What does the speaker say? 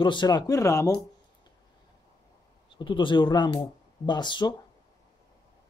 Ingrosserà quel ramo, soprattutto se è un ramo basso.